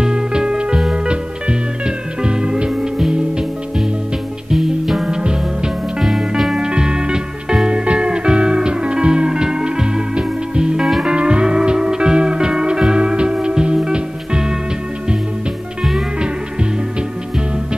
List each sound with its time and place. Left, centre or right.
0.0 s music: centre
2.7 s music: centre
4.5 s music: centre
5.0 s music: right
5.9 s music: centre
6.6 s music: right
10.8 s music: centre
11.1 s music: right